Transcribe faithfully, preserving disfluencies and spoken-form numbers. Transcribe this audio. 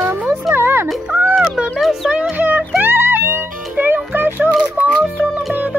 Vamos lá. Oba, meu sonho real. Peraí, tem um cachorro monstro no meio do